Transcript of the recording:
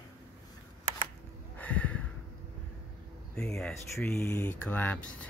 Big ass tree collapsed.